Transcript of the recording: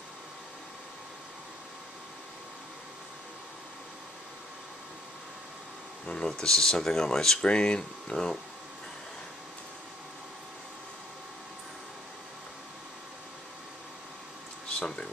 I don't know if this is something on my screen. No. Something.